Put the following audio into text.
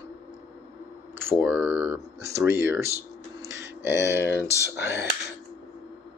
for 3 years, and I